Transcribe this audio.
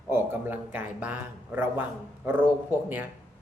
ออกกำลังกายบ้าง ระวังโรคพวกเนี้ย